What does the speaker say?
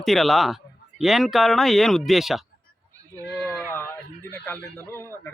ಮಾಡ್ತೀರಲ್ಲ, ಏನು ಕಾರಣ, ಏನು ಉದ್ದೇಶ? ಇದು ಹಿಂದಿನ ಕಾಲದಿಂದಲೂ.